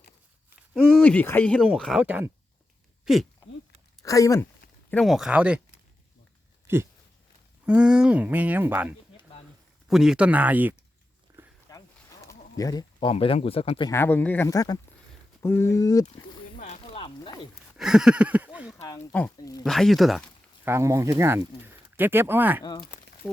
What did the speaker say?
เอ้ยพี่ไข่เห็ดละโงกขาวจานพี่ไข่มันเห็ดละโงกขาวเด้พี่แม่งบาน ผู้นี้อีกต้นนาอีก เดี๋ยวเดี๋ยวอ้อมไปทางกูสักกันไปหาเบิ่งด้วยกันสักกันปืด ผู้อื่นมาเขาล่ำเลยโอ้อยู่ข้าง อ้าว หลายอยู่ตัวละกลางมองเฮ็ดงาน เก็บเก็บเอามา เอา